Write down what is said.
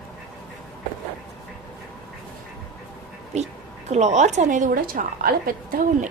ఈ క్లాత్స్ అనేది కూడా చాలా పెద్దగా ఉన్నాయి.